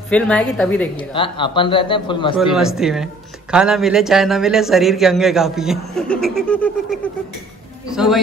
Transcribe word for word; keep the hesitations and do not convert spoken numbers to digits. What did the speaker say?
Film आएगी तभी देखिएगा। हाँ, अपन रहते हैं फुल मस्ती फुल मस्ती में, खाना मिले चाहे ना मिले, शरीर के अंगे काफी है। सो भाई।